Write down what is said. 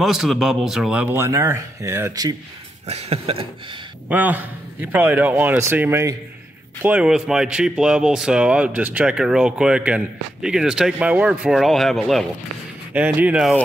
Most of the bubbles are level in there. Yeah, cheap. Well, you probably don't want to see me play with my cheap level, so I'll just check it real quick, and you can just take my word for it, I'll have it level. And you know,